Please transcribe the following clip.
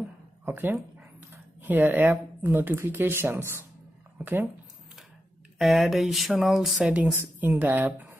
Okay, here app notifications. Okay, additional settings in the app.